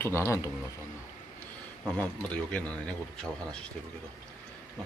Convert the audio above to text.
とならんと思いますわな。まあまあ、また余計なね、ことちゃう話してるけど。まあ。